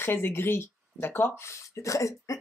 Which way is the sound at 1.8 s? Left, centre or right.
Left.